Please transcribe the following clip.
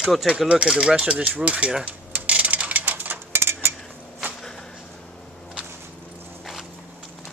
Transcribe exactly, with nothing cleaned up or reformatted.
Go take a look at the rest of this roof here.